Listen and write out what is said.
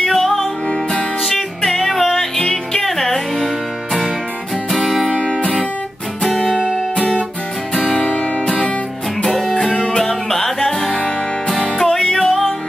をしてはいけない。僕はまだ恋を。